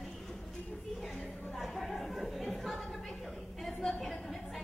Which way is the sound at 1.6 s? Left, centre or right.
Centre.